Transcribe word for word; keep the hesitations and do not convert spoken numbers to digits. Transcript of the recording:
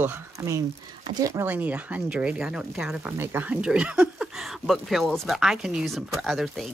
I mean, I didn't really need a hundred. I don't doubt if I make a hundred book pillows, but I can use them for other things.